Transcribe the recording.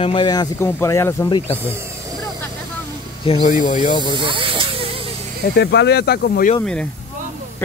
Me mueven así como por allá la sombrita, pues. Sí, eso digo yo, porque este palo ya está como yo, mire.